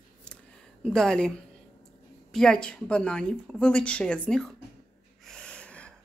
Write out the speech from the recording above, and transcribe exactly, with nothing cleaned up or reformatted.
Далі п'ять бананів величезних.